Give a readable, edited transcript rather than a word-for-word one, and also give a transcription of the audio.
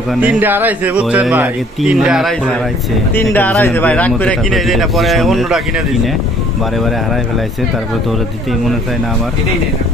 তিনটা হারাইছে, বুঝছেন ভাই? আগে তিনটা হারাইছে, তিনটা হারাইছে ভাই, রাগ করে কিনে দেয় না, পরে অন্যটা কিনে দিছে। কিনে বারে বারে হারাই ফেলাইছে, তারপর তো ওরা দিতেই মনে চায় না আমার।